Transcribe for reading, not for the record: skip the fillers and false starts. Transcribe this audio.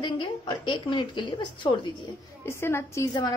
देंगे और 1 मिनट के लिए बस छोड़ दीजिए। इससे ना चीज़ हमारा।